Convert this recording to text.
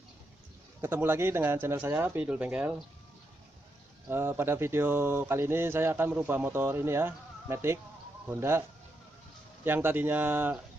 Ketemu lagi dengan channel saya, Pidul Bengkel. Pada video kali ini saya akan merubah motor ini ya, Matic Honda, yang tadinya